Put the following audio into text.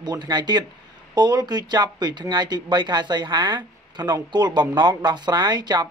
4ថ្ងៃទៀត ពោលគឺចាប់ពីថ្ងៃទី3ខែសីហា ក្នុងគោលបំណងដោះស្រាយចាប់។